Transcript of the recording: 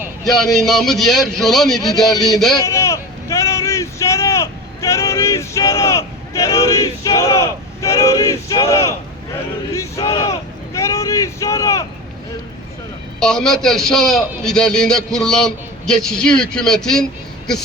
Yani namı diğer Jolani liderliğinde Terörist Şara! Terörist Şara! Terörist Şara! Terörist Şara! Terörist Şara! Terörist Şara! Ahmet El Şara liderliğinde kurulan geçici hükümetin.